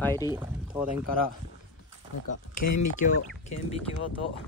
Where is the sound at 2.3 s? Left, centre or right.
Left.